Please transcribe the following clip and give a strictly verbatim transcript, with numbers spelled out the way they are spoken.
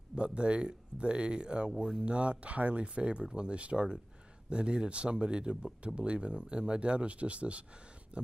But they, they uh, were not highly favored when they started. They needed somebody to, to believe in them. And my dad was just this.